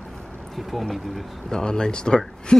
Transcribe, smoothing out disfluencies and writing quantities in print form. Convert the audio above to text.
He told me to do this. The online store.